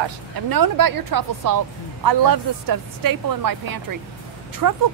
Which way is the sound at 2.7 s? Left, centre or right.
Right.